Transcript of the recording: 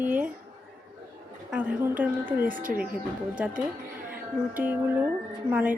দিয়ে আধা ঘন্টার মতো রেস্টে রেখে দেবো, যাতে রুটিগুলো মালাই।